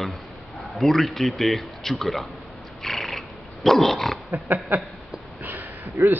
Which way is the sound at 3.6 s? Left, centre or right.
Centre.